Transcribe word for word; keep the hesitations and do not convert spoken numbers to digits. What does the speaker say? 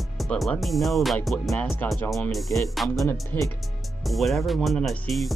But let me know like what mascot y'all want me to get. I'm gonna pick whatever one that I see.